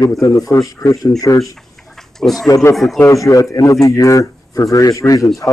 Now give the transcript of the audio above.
Within the First Christian Church was scheduled for closure at the end of the year for various reasons.